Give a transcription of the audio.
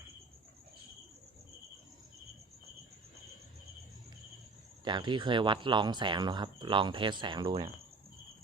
จากที่เคยวัดลองแสงนะครับ ลอง test แสงดูเนี่ย